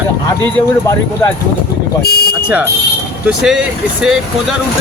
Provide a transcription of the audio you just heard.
আদি দেবের বাড়ি কোথায় আছে খুঁজে পাই। আচ্ছা, তো সে খোঁজার।